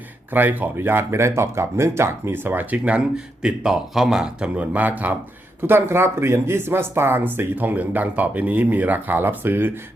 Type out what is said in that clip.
ใครขออนุญาตไม่ได้ตอบกลับเนื่องจากมีสมาชิกนั้นติดต่อเข้ามาจำนวนมากครับ ทุกท่านครับเหรียญ25 สตางค์สีทองเหลืองดังต่อไปนี้มีราคารับซื้อ